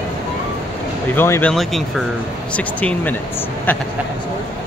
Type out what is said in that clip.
We've only been looking for 16 minutes.